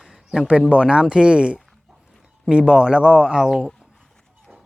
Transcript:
ยังเป็นบ่อน้ำที่มีบ่อแล้วก็เอา